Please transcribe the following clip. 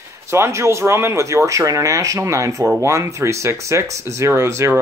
So I'm Jules Roman with Yorkshire International, 941-366-00.